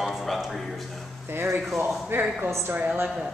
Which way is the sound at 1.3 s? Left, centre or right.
Right.